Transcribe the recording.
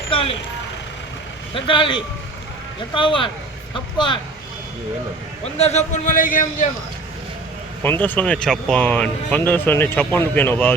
41, 46, 51, 56, 1556માં લઈ ગયા એમ જેમાં. 1556, 1556 રૂપિયાનો ભાવ.